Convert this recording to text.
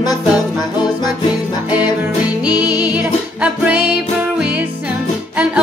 My thoughts, my hopes, my dreams, my every need. I pray for wisdom and.